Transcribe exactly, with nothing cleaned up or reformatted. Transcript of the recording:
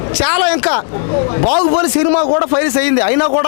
చాలా ఇంకా బాహుబలి సినిమా కూడా ఫైల్స్ అయింది, అయినా కూడా.